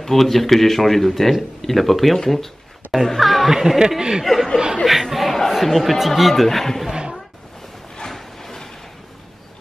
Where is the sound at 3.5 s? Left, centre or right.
Centre.